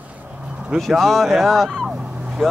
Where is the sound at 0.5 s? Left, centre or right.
Centre.